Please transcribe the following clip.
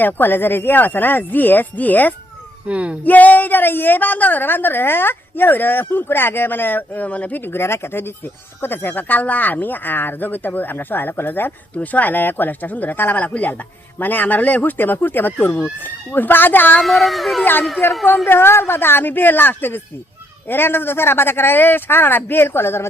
কলেজের যে আছে না, জিএস জিএস, এইটারে এই বান্দর বান্দর, হ্যাঁ, ইয়ে হইরে হুন করে আগে মানে মানে ফিটিং করে রাখে থই দিচ্ছে। কোথায় কাল্লা আমি আর জগিতা আমরা সহায়লা কলেজ যাই, তুমি সহায়লা কলেজটা সুন্দর তালা বালা খুলে আলবা, মানে আমার হলে হুসতে আমার কুর্তে আমার করবো। বাদে আমার যদি আমি কি আর কম বেহল, বাদে আমি বেল আসতে গেছি। এর তো সারা বাদা করে সারাটা বেল কলেজের।